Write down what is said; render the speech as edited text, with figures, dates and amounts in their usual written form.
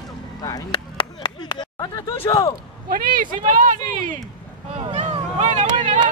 ¡Atrás tuyo! ¡Buenísima, Dani! ¡Buena, buena, Dani!